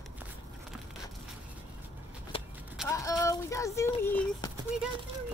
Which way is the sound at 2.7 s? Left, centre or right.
Centre.